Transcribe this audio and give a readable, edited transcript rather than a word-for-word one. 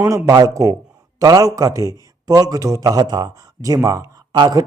બાળકો તળાવ કાંઠે પગ ધોતા હતા, જેમાં આ ઘટના.